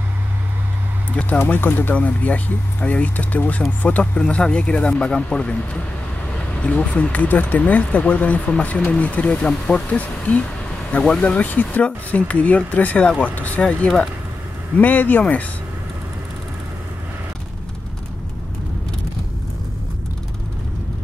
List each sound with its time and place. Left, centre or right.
1.5 s speech: left